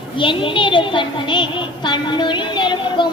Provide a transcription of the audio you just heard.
என்னிரு கண்ணே கண்ணுள் இருக்கும்.